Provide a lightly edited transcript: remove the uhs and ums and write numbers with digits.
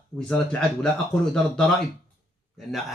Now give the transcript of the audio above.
وزارة العدل، ولا أقول إدارة الضرائب، لأن.